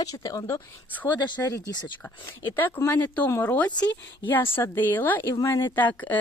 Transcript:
Бачите, ондо сходить ще редісочка. І так у мене в тому році я садила, і в мене так.